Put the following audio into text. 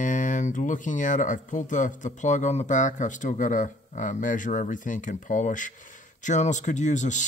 And looking at it, I've pulled the plug on the back. I've still got to measure everything and polish. Journals could use a